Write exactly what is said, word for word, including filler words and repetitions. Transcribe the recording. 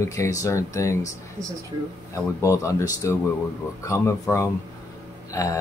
Certain things. This is true. And we both understood where we were coming from. And